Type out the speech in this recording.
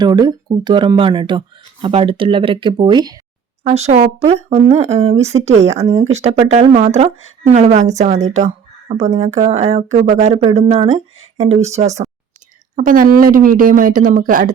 Road കൂത്തുപറമ്പാണ് കേട്ടോ. അപ്പോൾ അടുത്തുള്ളവരൊക്കെ പോയി ആ ഷോപ്പ് ഒന്ന് വിസിറ്റ് ചെയ്യുക. നിങ്ങൾക്ക് ഇഷ്ടപ്പെട്ടാൽ മാത്രം നിങ്ങൾ വാങ്ങിച്ചാൽ മതി കേട്ടോ. അപ്പോൾ നിങ്ങൾക്ക് ഒക്കെ ഉപകാരപ്പെടുന്നതാണ് എന്റെ വിശ്വാസം. അപ്പോൾ നല്ലൊരു വീഡിയോയുമായിട്ട് നമുക്ക് അടുത്ത.